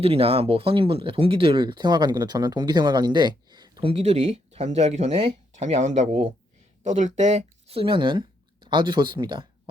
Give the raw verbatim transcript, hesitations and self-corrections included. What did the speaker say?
들이나 뭐 성인분, 동기들 생활관이구나. 저는 동기 생활관인데 동기들이 잠자기 전에 잠이 안 온다고 떠들 때 쓰면은 아주 좋습니다.